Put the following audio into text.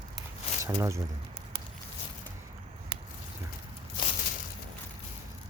잘라줘야 됩니다. 자.